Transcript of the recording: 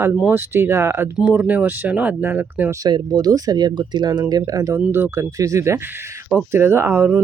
Almost ಈಗ 13ನೇ ವರ್ಷನೋ 14ನೇ ವರ್ಷ ಇರ್ಬೋದು, ಸರಿಯಾಗಿ ಗೊತ್ತಿಲ್ಲ ನನಗೆ, ಅದೊಂದು ಕನ್ಫ್ಯೂಸ್ ಇದೆ ಹೋಗ್ತಿರೋದು. ಅವರು.